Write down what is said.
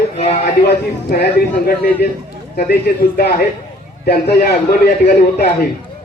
आदिवासी सह्याद्री संघटनेचे सदस्य सुद्धा आहेत, त्यांचं या आगमन या ठिकाणी होत आहे.